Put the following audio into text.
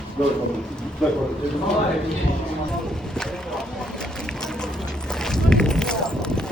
Дай.